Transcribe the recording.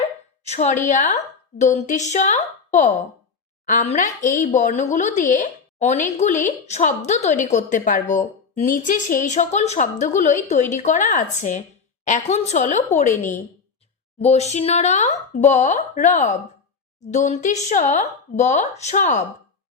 সরিয়া, দন্তিস্ব প। আমরা এই বর্ণগুলো দিয়ে অনেকগুলি শব্দ তৈরি করতে পারবো। নিচে সেই সকল শব্দগুলোই তৈরি করা আছে। এখন চলো পড়ে নিই। বসিনর ব রব, দন্তিস্ব ব সব।